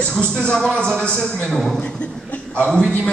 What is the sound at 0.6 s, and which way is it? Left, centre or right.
A man's voice, centre.